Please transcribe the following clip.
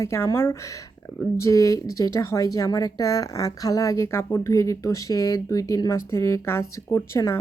থাকে। আমার যেটা হয় যে আমার একটা খালা আগে কাপড় ধুয়ে দিত, সে 2-3 মাস ধরে কাজ করছে না।